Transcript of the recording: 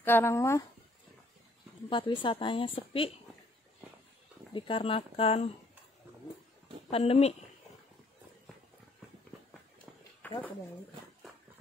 Sekarang mah tempat wisatanya sepi dikarenakan pandemi.